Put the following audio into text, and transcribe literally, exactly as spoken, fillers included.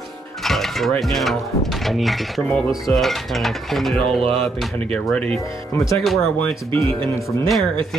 But for right now, I need to trim all this up, kind of clean it all up, and kind of get ready. I'm gonna take it where I want it to be, and then from there, I think